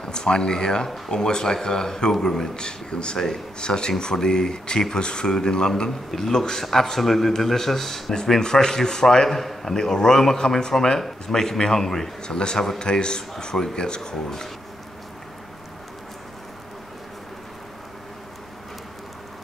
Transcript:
I'm finally here, almost like a pilgrimage, you can say, searching for the cheapest food in London. It looks absolutely delicious. It's been freshly fried and the aroma coming from it is making me hungry. So let's have a taste before it gets cold.